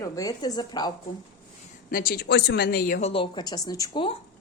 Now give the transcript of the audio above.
Робити заправку. Значить, ось у мене є головка часничку.